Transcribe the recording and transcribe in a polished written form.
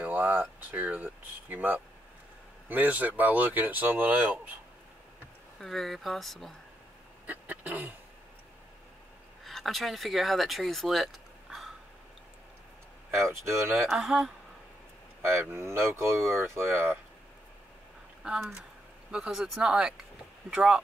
Lights here that you might miss it by looking at something else. Very possible. I'm trying to figure out how that tree is lit. How it's doing that? Uh-huh. I have no clue earthly eye. Because it's not like drop.